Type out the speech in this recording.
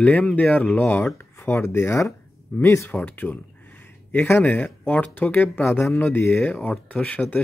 Blame their lot for their misfortune. এখানে অর্থকে প্রাধান্য দিয়ে অর্থের সাথে।